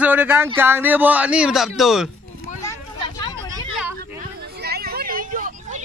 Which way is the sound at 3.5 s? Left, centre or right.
Centre.